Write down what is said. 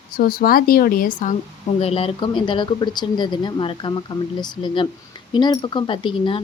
So ஸ்வாதியோடைய song உங்கள் எல்லாருக்கும் எந்த அளவுக்கு பிடிச்சிருந்ததுன்னு மறக்காமல் கமெண்ட்டில் சொல்லுங்கள். இன்னொரு பக்கம் பார்த்தீங்கன்னா,